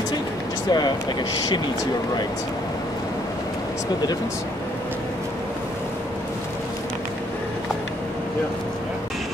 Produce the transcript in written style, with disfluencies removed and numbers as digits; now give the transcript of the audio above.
Take just a shimmy to your right. Split the difference. Yeah.